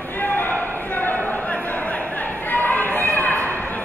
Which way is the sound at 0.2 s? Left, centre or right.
Left.